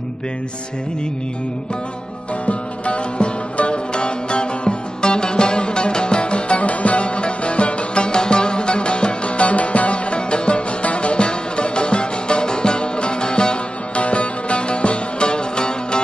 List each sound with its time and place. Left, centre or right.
2.4 s music: left
6.6 s music: left
14.0 s music: left